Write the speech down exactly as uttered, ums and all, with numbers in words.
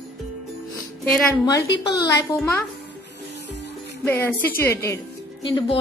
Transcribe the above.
There are multiple lipoma situated in the body.